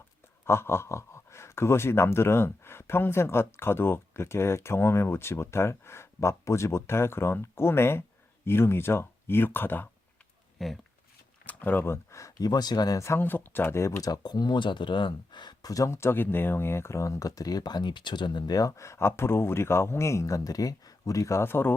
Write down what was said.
하하하. 그것이 남들은 평생 가도 그렇게 경험해 보지 못할, 맛보지 못할 그런 꿈의 이름이죠. 이룩하다. 예. 여러분, 이번 시간엔 상속자, 내부자, 공모자들은 부정적인 내용의 그런 것들이 많이 비춰졌는데요. 앞으로 우리가 홍해 인간들이 우리가 서로